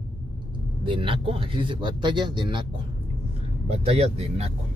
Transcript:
De Naco, así dice, Batalla de Naco. Batalla de Naco.